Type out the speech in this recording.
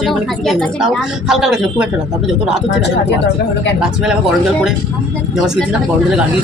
মানে কিছুটাই হলো না। তাও হালকা হালকা ছিল, খুব একটা না। তারপরে যত রাত হচ্ছে ব্যথা তত বাড়ছে। রাত্রিবেলা আবার গরম জল করে যখন শুয়েছিলাম, গরম জলে গার্গিল।